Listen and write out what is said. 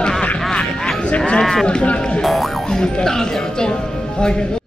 身材手中，大手中。